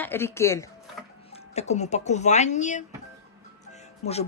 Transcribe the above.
Рікель. В такому пакуванні. Може.